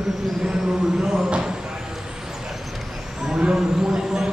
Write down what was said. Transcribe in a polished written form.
Hand over John. We're down to 45.